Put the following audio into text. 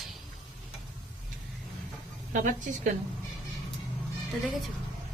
লাফাচ্ছিস কেন? তো দেখেছো?